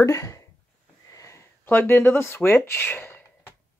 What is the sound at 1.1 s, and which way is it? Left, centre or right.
Sniff, left.